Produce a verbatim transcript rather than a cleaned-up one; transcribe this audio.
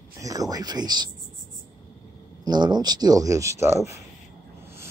Here you go, Whiteface. No, don't steal his stuff.